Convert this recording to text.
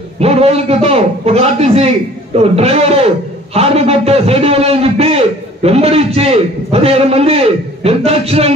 3 రోజుల క్రితం ఒక RTC driver horn కొట్టే సైడ్ ఇవ్వలేదని చెప్పి వెంబడించి 15 మంది నిర్దాక్షిణ్యంగా.